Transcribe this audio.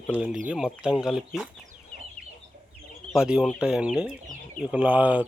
పిల్లలండి ఇవి మొత్తం కలిపి 10 ఉంటాయండి. ఇక.